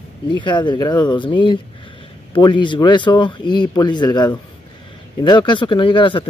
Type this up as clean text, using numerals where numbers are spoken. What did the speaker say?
Lija del grado 2000, polis grueso y polis delgado. En dado caso que no llegaras a tener